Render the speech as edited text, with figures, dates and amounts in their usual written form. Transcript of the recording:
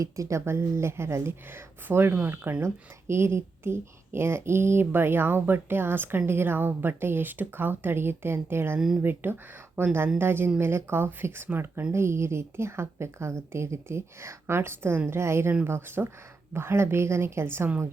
ರೀತಿ double ಲೇಯರಲ್ಲಿ fold ಮಾಡ್ಕೊಂಡು ಈ ರೀತಿ ಯಾವ ಬಟ್ಟೆ ಹಾಸ್ಕೊಂಡಿದ್ದೀರ ಆ ಬಟ್ಟೆ ಎಷ್ಟು ಕಾವು ತಡೆಯುತ್ತೆ ಅಂತೇಳಿ ಅಂದ್ಬಿಟ್ಟು ಒಂದು ಅಂದಾಜಿನ ಮೇಲೆ ಕಾವು ಫಿಕ್ಸ್ ಮಾಡ್ಕೊಂಡು ಈ ರೀತಿ ಹಾಕಬೇಕಾಗುತ್ತೆ. ಈ ರೀತಿ ಆಡಿಸ್ತು ಅಂದರೆ ಐರನ್ ಬಾಕ್ಸು ಬಹಳ ಬೇಗನೆ ಕೆಲಸ ಮುಗಿ.